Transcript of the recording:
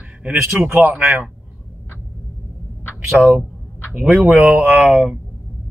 And it's 2 o'clock now. So we will.